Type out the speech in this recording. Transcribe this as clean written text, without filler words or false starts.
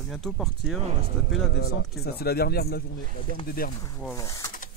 On va bientôt partir, on va se taper la descente qui est là. Ça c'est la dernière de la journée, la dernière des dernières. Voilà.